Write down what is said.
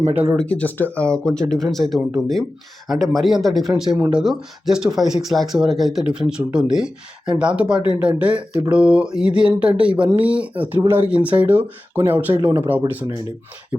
Metal రోడ్కి just కొంచెం difference అయితే ఉంటుంది. అంటే మరీ అంత డిఫరెన్స్ ఏమి ఉండదు, జస్ట్ 5-6 ల్యాక్స్ వరకు అయితే డిఫరెన్స్ ఉంటుంది. అండ్ దాంతోపాటు ఏంటంటే ఇప్పుడు ఇది ఏంటంటే ఇవన్నీ త్రిబుల్ ఆర్కి ఇన్సైడ్, కొన్ని అవుట్ సైడ్లో ఉన్న ప్రాపర్టీస్ ఉన్నాయండి.